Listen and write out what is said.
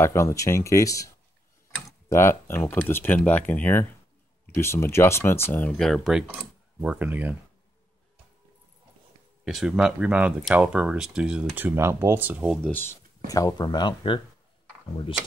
Back on the Chaincase, that, and we'll put this pin back in here, do some adjustments, and then we'll get our brake working again. Okay, so we've remounted the caliper. We're just using the two mount bolts that hold this caliper mount here, and we're just